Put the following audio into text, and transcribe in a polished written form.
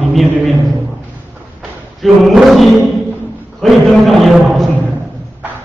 面对面的说话。只有摩西可以登上耶和华的圣山。